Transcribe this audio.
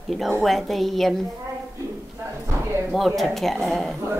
You know where the motor.